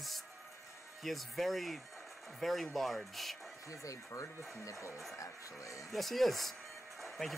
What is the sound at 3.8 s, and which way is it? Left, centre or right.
Speech, left.